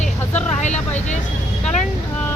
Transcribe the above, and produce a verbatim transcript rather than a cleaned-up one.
हजर राहायला पाहिजे, कारण.